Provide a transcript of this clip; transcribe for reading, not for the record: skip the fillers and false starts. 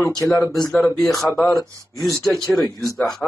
Kelar bizlar bexabar, yuzga kir, yuzda.